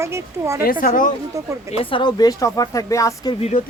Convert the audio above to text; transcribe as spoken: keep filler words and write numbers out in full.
আগে একটু অর্ডারটা এছাড়াও দ্রুত করবেন। এছাড়াও বেস্ট অফার থাকবে আজকের ভিডিওতে।